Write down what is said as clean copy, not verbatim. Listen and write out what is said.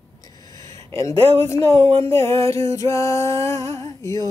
And there was no one there to dry your